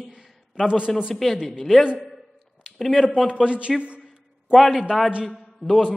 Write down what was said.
para você não se perder, beleza? Primeiro ponto positivo, qualidade dos